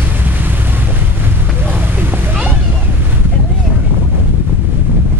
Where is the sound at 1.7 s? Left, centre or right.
Right.